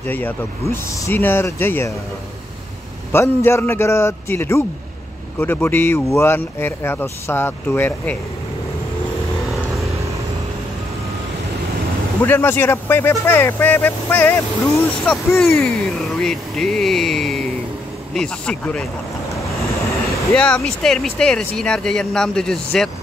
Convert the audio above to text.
Jaya atau Bus Sinar Jaya Banjarnegara Ciledug, kode bodi 1RE atau 1RE. Kemudian masih ada PBP Blue Sapphire, widih, lisik ini. Ya, Mister Sinar Jaya 67Z.